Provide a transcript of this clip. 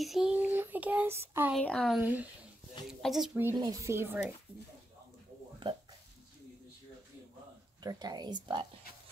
Thing, I guess. I just read my favorite book, Dork Diaries, but.